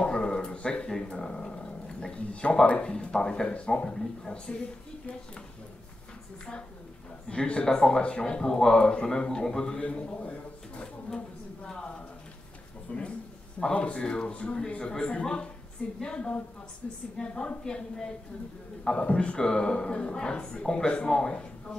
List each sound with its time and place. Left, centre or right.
0.0 s a sound: left
1.0 s speech: left
7.2 s speech: left
9.8 s a man's voice: left
11.6 s a man's voice: left
18.9 s speech: left